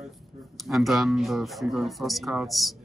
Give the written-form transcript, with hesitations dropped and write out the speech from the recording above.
And then the 3 going first cards.